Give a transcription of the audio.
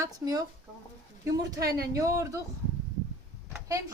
Atmıyor. Yumurtayla yoğurduk. Hem